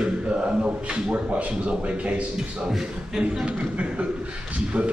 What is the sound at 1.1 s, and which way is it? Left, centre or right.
Speech, right.